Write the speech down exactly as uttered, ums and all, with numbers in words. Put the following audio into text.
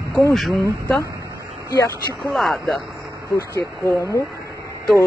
Conjunta e articulada, porque como